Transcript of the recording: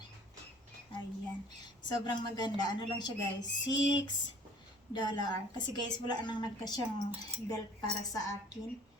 Ayan. Sobrang maganda. Ano lang siya, guys? $6. Kasi guys, wala nang nagkasyang belt para sa akin.